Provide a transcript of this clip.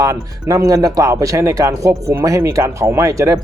ลนำเงินดังกล่าวไปใช้ในการควบคุมไม่ให้มีการเผาไหม้จะได้